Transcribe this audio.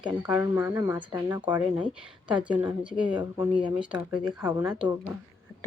কেন? কারণ মা না মাছ রান্না করে নাই, তার জন্য আমি হচ্ছে কি নিরামিষ তরকারি দিয়ে খাবো না। তো একটা।